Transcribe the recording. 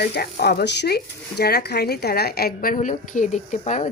অবশ্যই যারা খায়নি তারা একবার হলেও খেয়ে দেখতে পারো।